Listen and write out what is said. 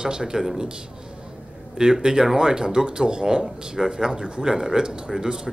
Recherche académique, et également avec un doctorant qui va faire du coup la navette entre les deux structures.